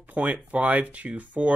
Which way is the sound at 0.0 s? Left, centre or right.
Right.